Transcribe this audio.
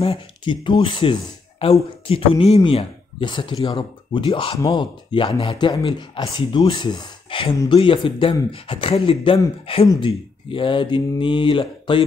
Ketosis أو ketonemia. يا ساتر يا رب. ودي احماض، يعني هتعمل acidosis، حمضيه في الدم، هتخلي الدم حمضي. يا دي النيله. طيب.